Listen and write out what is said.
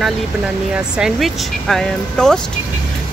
لئی بنانی آ sandwich, I am toast.